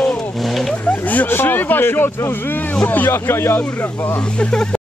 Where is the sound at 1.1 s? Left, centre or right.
Left.